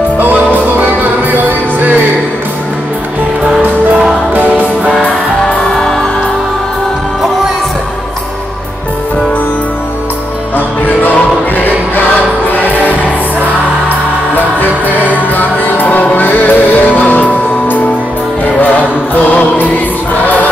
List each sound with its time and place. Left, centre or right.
0.2 s music: right
4.3 s music: right
5.0 s music: centre
11.0 s music: left
14.3 s music: left